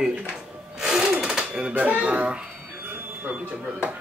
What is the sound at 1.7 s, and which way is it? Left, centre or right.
Speech, right.